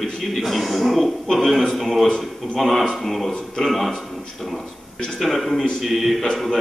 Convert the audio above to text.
Підхід, який був у 2011 році, у 2012 році, 2013, 2014. Частина комісії, яка складає